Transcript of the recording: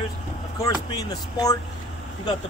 Of course, being the Sport, you got the